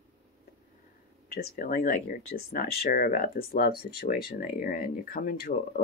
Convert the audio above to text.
Just feeling like you're just not sure about this love situation that you're in. You're coming to,